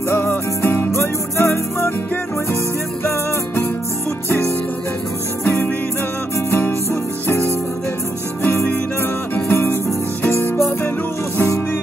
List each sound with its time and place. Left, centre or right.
0.6 s music: left
3.0 s music: left
5.4 s music: left
11.3 s music: left